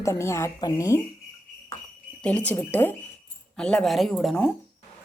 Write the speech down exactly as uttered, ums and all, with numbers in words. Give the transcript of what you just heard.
தண்ணியை ஆட் பண்ணி தெளித்து விட்டு நல்லா விரவி விடணும்.